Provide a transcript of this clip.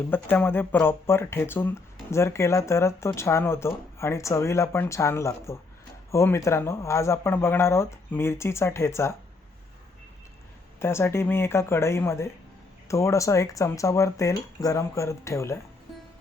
खलबत्त्यामध्ये proper ठेचून जर केला तरच तो छान होतो आणि चवीला पण छान लागतो. हो मित्रांनो, आज आपण बघणार आहोत मिरचीचा ठेचा. त्यासाठी मी एका कढईमध्ये थोडंसं एक चमचाभर तेल गरम करत ठेवलं आहे.